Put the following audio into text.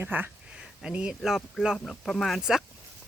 นะคะ อันนี้รอบรอบประมาณสัก